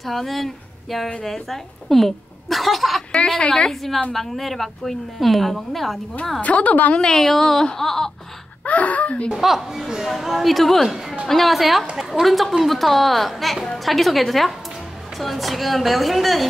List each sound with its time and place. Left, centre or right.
0.0 s a woman's voice: centre
3.1 s a woman's voice: left
4.1 s a woman's voice: centre
6.4 s speech: left
7.0 s a woman's voice: centre
8.6 s speech: left
9.3 s a woman's voice: centre